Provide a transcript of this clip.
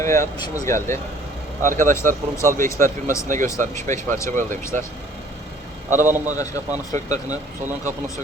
60'ımız geldi. Arkadaşlar kurumsal bir eksper firmasında göstermiş. 5 parça böyle demişler. Arabanın bagaj kapağını sök takını, sol ön kapını sök.